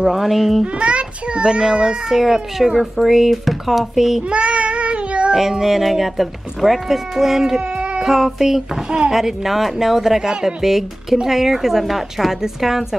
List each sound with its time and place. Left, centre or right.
0.0 s speech: centre
0.7 s a child's voice: right
1.4 s a child's voice: right; by 4.2 s centre
4.3 s cat: right
5.3 s speech: centre